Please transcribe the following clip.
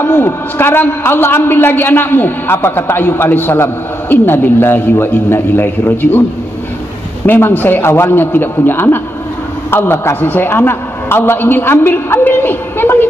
Sekarang Allah ambil lagi anakmu. Apa kata Ayub alaihissalam? Inna lillahi wa inna ilaihi rajiun. Memang saya awalnya tidak punya anak, Allah kasih saya anak. Allah ingin ambil, ambil nih. Memang.